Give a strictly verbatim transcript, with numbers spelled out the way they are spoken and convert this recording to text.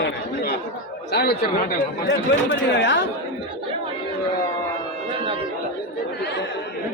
Sir వచ్చారు.